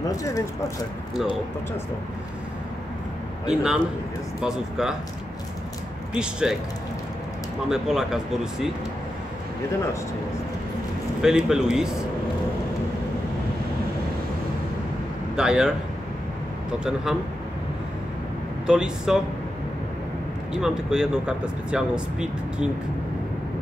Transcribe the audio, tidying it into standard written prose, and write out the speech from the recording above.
No 9 paczek. No. To często. A ile Inan, jest? Bazówka. Piszczek. Mamy Polaka z Borussii. 11 jest. Felipe Luis. Dyer. Tottenham. Tolisso. I mam tylko jedną kartę specjalną. Speed King.